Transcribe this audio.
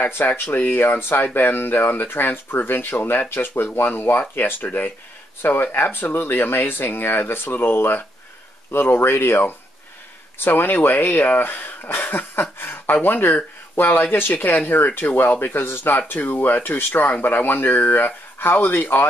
Actually on sideband on the Transprovincial net just with 1 watt yesterday. So absolutely amazing, this little radio. So anyway, I wonder, well, I guess you can't hear it too well because it's not too strong, but I wonder how the